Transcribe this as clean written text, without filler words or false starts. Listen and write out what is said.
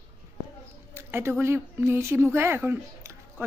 এতগুলি নিয়েছি মুখে, এখন।